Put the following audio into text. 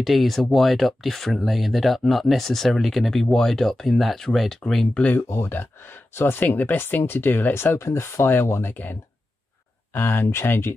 LEDs are wired up differently and they're not necessarily going to be wired up in that red, green, blue order. So I think the best thing to do, let's open the fire one again and change it.